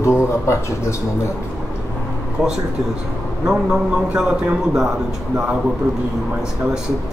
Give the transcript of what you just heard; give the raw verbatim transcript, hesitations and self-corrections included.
A partir desse momento? Com certeza. Não, não, não que ela tenha mudado, tipo, da água para o vinho, mas que ela se